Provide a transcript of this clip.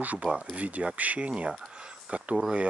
Дружба в виде общения, которая